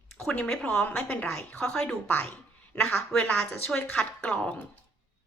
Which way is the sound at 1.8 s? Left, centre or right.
Left.